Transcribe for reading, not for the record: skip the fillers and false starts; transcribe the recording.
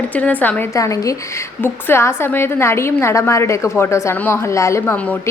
പഠിച്ചിരുന്ന സമയത്താണെങ്കിൽ ബുക്സ് ആ സമയത്ത് നടിയും നടന്മാരുടെയൊക്കെ ഫോട്ടോസാണ്. മോഹൻലാൽ, മമ്മൂട്ടി.